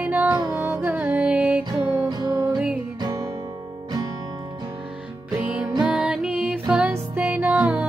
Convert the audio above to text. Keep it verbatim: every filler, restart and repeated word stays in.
गरेको होइन, प्रेममा नि फस्दैन।